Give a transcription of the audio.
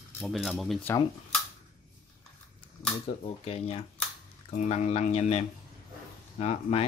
Bộ pin là bộ pin sống. Lưới cước ok nha. Con lăn lăn nha anh em. Đó, máy.